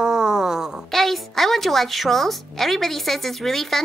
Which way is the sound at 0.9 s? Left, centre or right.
Centre.